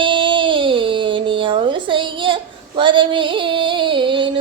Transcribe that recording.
நீ அருள் செய்ய வரவேணும்.